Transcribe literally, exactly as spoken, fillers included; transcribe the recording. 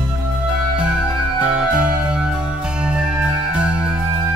(no speech)